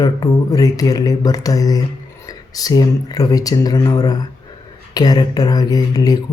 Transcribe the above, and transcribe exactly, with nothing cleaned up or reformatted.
Two ರೀತಿಯಲ್ಲಿ ಬರ್ತಾ ಇದೆ. ಸೇಮ್ ರವಿಚಂದ್ರನ್ ಅವರ ಕ್ಯಾರೆಕ್ಟರ್ ಹಾಗೆ ಇಲ್ಲಿ.